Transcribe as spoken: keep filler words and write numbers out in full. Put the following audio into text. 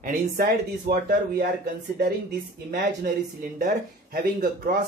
And inside this water we are considering this imaginary cylinder having a cross.